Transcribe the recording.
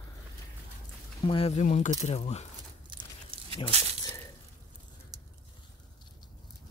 Mai avem încă treabă. Ia uitați.